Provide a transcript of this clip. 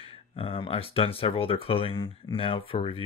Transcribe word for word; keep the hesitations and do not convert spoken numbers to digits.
Um, I've done several of their clothing now for review.